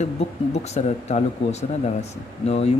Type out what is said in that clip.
Book سره تعلق وسره دغسې. نو.